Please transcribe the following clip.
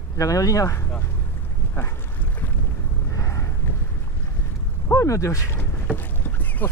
Já ganhou linha? Já. Ai, meu Deus.